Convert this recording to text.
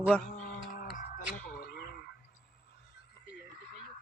Kua.